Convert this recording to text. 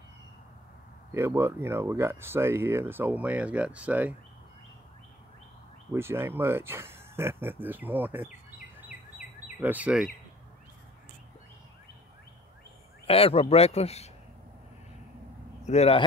Hear what, you know, we got to say here. This old man's got to say, which ain't much this morning. Let's see. There's my breakfast that I